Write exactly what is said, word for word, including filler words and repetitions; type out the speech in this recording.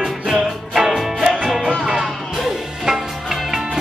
Let's rock.